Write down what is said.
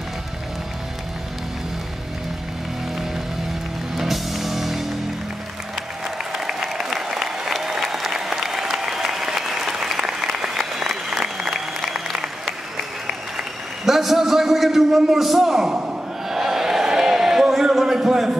That sounds like we can do one more song. Well, here, let me play it.